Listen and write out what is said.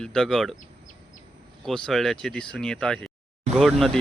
दगड कोसळल्याचे दिसून येत आहे. घोड नदी.